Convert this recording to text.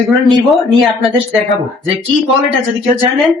এগুলো নিব, নিয়ে আপনাদের দেখাবো যে কি ফল এটা, যদি কেউ জানেন।